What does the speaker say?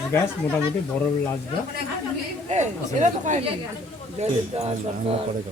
Batch মোটামুটি বড় last batch.